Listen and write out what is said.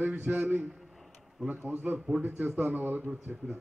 అదే విషయాన్ని మన కౌన్సిలర్ పోటీ చేస్తా అన్న వాళ్ళకు కూడా చెప్పిన.